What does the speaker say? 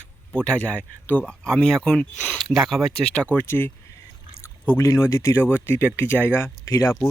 ওঠা যায়। তো আমি এখন দেখাবার চেষ্টা করছি হুগলি নদীর তীরবর্তী একটি জায়গা হীরাপুর।